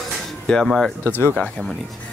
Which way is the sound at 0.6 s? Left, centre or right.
Centre.